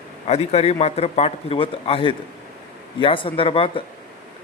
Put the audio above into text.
अधिकारी मात्र पाठ फिरवत आहेत. या संदर्भात.